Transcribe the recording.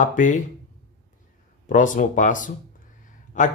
AP, próximo passo.